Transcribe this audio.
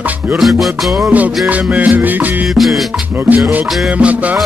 Yo recuerdo lo que me dijiste, no quiero que matar.